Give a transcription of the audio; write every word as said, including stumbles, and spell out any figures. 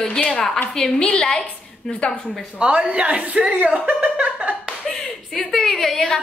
Llega a cien mil likes, nos damos un beso. ¡Hola! ¿En serio? Si este vídeo llega a